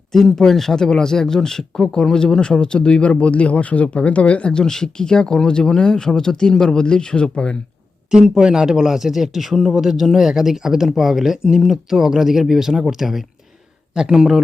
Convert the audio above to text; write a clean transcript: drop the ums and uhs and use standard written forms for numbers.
3.7-এ বলা আছে, একজন শিক্ষক কর্মজীবনে সর্বোচ্চ দুইবার বদলি হওয়ার সুযোগ পাবেন, তবে একজন শিক্ষিকা কর্মজীবনে সর্বোচ্চ তিনবার বদলির সুযোগ পাবেন। 3.8-এ বলা আছে যে একটি শূন্য পদের জন্য একাধিক আবেদন পাওয়া গেলে নিম্নোক্ত অগ্রাধিকার বিবেচনা করতে হবে। 1 নম্বর।